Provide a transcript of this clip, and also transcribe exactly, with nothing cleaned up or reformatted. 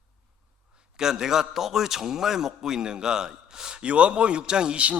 그러니까 내가 떡을 정말 먹고 있는가? 요한복음 육 장 이십.